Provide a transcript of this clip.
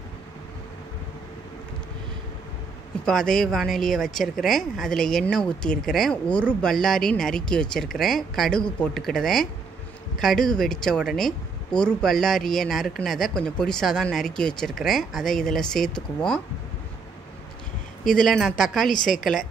இப்போ அதே வாணலியை வச்சுருக்கிறேன். அதில் எண்ணெய் ஊற்றிருக்கிறேன். ஒரு பல்லாரி நறுக்கி வச்சுருக்கிறேன். கடுகு போட்டுக்கிடுதேன். கடுகு வெடித்த உடனே ஒரு பல்லாரியை நறுக்குனதை கொஞ்சம் பொடிசாக தான் நறுக்கி வச்சுருக்கிறேன். அதை இதில் சேர்த்துக்குவோம். இதில் நான் தக்காளி சேர்க்கலை.